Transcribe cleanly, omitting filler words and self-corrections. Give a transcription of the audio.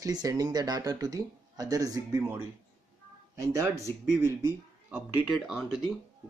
Sending the data to the other Zigbee module, and that Zigbee will be updated onto the